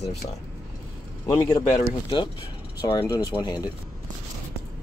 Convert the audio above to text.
Sign. Let me get a battery hooked up. Sorry, I'm doing this one-handed.